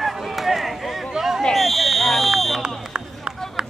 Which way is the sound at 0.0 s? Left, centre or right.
Centre.